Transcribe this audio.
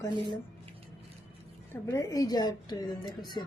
নিলাম। তারপরে এই যে একটা নিলাম, দেখো সেট।